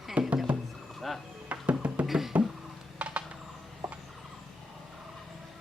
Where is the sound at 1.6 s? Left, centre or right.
Right.